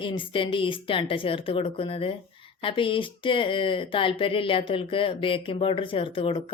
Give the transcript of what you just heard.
Instant ഈസ്റ്റാണ് കേട്ടോ ചേർത്ത് കൊടുക്കുന്നത്. അപ്പോൾ ഈസ്റ്റ് താല്പര്യമില്ലാത്തവർക്ക് ബേക്കിംഗ് പൗഡർ ചേർത്ത് കൊടുക്കാം.